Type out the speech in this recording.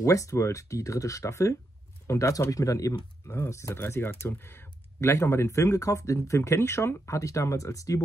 Westworld, die dritte Staffel. Und dazu habe ich mir dann eben aus dieser 30er-Aktion gleich nochmal den Film gekauft. Den Film kenne ich schon, hatte ich damals als Steelbook.